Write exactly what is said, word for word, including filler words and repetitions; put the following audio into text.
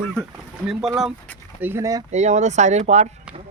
নেমে পড়লাম এইখানে। এই আমাদের সাইডের পাড়।